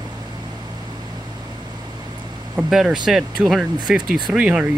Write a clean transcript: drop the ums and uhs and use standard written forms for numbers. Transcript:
Or better said, 250, 300